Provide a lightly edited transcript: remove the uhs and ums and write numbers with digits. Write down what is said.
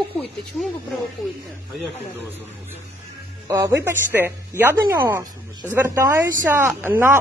Провокуєте? Чому ви провокуєте? А як він до вас звернувся? Вибачте, я до нього звертаюся на.